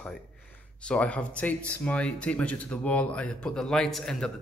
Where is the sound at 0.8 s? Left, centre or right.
Centre.